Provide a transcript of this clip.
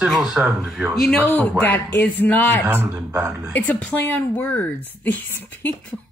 Civil servant of yours. You know, that is not... You handled him badly. It's a play on words. These people.